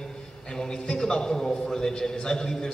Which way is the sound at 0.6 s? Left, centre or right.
Centre.